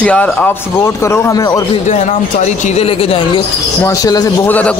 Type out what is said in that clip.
यार आप सपोर्ट करो हमें और फिर जो है ना हम सारी चीज़ें लेके जाएंगे। माशाल्लाह से बहुत ज़्यादा।